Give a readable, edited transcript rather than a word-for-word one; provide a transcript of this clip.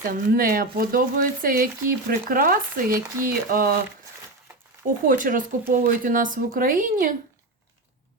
Не подобаються, які прикраси, які охоче розкуповують у нас в Україні.